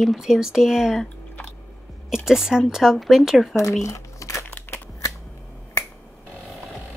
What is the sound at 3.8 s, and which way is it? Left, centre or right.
Crumpling, left.